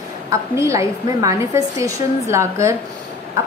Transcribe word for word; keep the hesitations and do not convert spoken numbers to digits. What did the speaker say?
अपनी लाइफ में मैनिफेस्टेशंस लाकर।